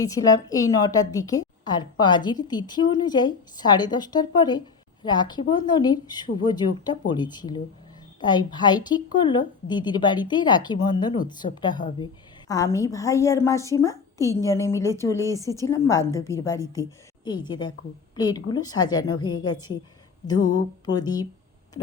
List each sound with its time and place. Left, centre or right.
0.0 s a woman's voice: centre
20.8 s a woman's voice: centre